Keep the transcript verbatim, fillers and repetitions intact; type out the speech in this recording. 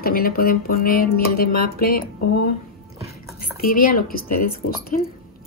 También le pueden poner miel de maple o stevia, lo que ustedes gusten.